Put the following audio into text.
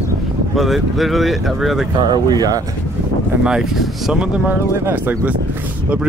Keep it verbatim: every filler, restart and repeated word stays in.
But like, literally every other car we got, and like some of them are really nice. Like this Liberty.